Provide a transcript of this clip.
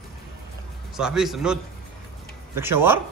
صاحبي سنود، بدك shower؟